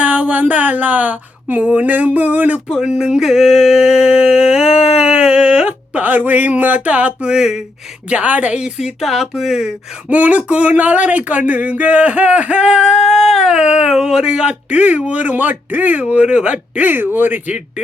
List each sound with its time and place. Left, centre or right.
0.0 s a sound: right
2.8 s a sound: centre
7.3 s speech: centre
8.1 s speech: right
8.8 s speech: centre
10.1 s speech: right
12.6 s speech: centre
13.1 s speech: centre
14.4 s speech: right
16.9 s speech: right